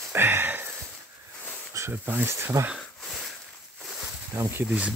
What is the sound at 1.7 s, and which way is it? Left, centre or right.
Insect, right.